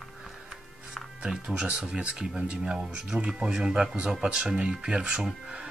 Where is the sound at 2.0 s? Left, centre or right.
Right.